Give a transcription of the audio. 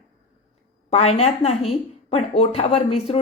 पाळण्यात नाही, पण ओठावर मिसळून.